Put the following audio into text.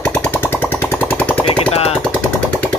Oke, kita.